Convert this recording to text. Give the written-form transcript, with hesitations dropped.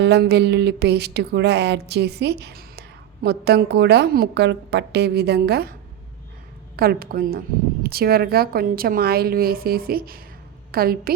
అల్లం వెల్లుల్లి పేస్ట్ కూడా యాడ్ చేసి మొత్తం కూడా ముక్కలు పట్టే విధంగా కలుపుకుందాం. చివరిగా కొంచెం ఆయిల్ వేసేసి కలిపి.